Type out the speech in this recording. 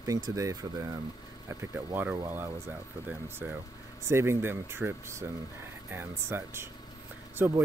Today for them. I picked up water while I was out for them, so saving them trips and such. So boys.